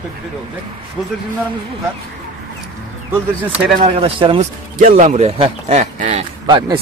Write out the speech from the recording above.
Çok güzel olacak. Bıldırcınlarımız burada. Bıldırcın seven arkadaşlarımız gel lan buraya. Bak mesela.